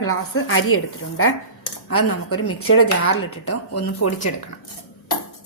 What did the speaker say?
Glass അരി എടുത്തിട്ടുണ്ട്. അത് നമുക്കൊരു മിക്സിയുടെ ജാറിലിട്ടിട്ട് ഒന്ന് പൊടിച്ചെടുക്കണം.